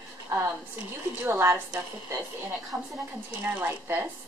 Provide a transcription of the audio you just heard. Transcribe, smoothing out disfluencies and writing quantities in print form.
So you could do a lot of stuff with this, and it comes in a container like this.